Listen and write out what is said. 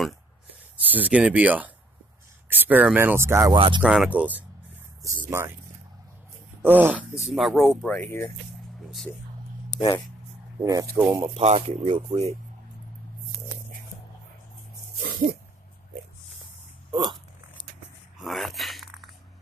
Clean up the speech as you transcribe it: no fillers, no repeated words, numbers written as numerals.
This is going to be a experimental Skywatch Chronicles. This is my rope right here. Let me see. Yeah, I'm gonna have to go in my pocket real quick. All right.